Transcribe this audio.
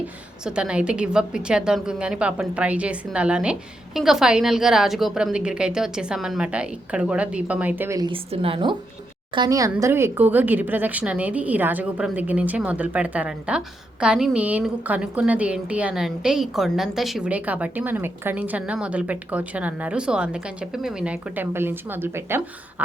So తనైతే give up ఇచ్చేద్దాం అనుకుంది, కానీ పాపం ట్రై చేసింది అలానే. ఇంకా ఫైనల్గా రాజగోపురం దగ్గరికి అయితే వచ్చేసామన్నమాట. ఇక్కడ కూడా దీపం అయితే వెలిగిస్తున్నాను. కానీ అందరూ ఎక్కువగా గిరి ప్రదక్షిణ అనేది ఈ రాజగోపురం దగ్గర నుంచే మొదలు పెడతారంట. కానీ నేను కనుక్కున్నది ఏంటి అని అంటే, ఈ కొండంతా శివుడే కాబట్టి మనం ఎక్కడి నుంచి అన్నా మొదలు పెట్టుకోవచ్చు అని అన్నారు. సో అందుకని చెప్పి మేము వినాయకుడి టెంపుల్ నుంచి మొదలు పెట్టాం.